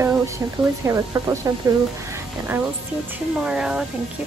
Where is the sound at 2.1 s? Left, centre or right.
Centre.